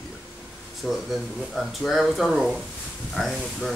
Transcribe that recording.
So then, until I was around, I ended up learning.